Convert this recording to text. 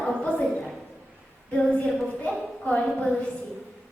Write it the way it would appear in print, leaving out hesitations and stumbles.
Композитор. Білозір був тим, кого любили всі.